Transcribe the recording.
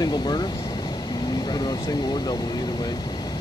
Single burner. You can put it on single or double, either way.